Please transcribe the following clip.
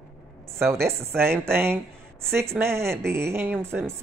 So that's the same thing 6ix9ine did. He ain't finna.